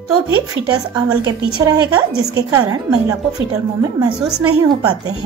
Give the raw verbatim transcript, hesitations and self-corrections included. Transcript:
तो भी फीटस आवल के पीछे रहेगा, जिसके कारण महिला को फीटल मूवमेंट महसूस नहीं हो पाते हैं।